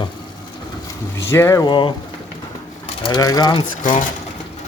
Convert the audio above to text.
Wzięło. Elegancko.